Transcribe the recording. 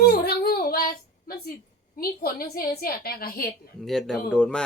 ฮู้ทั้งฮู้ว่ามันสิมีผลจังซี่จังซี่แต่ก็เฮ็ดน่ะ เฮ็ดแล้วโดนมา